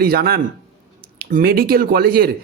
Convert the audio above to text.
জানান, মেডিকেল কলেজের।